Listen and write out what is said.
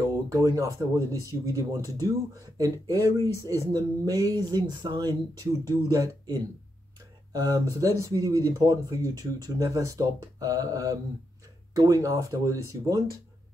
Going after what it is you really want to do. And Aries is an amazing sign to do that in. So that is really, really important for you to never stop going after what it is you want.